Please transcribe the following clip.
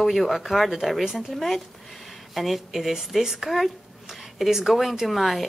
You a card that I recently made, and it is this card. It is going to my